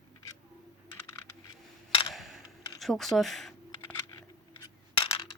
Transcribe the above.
Çok zor.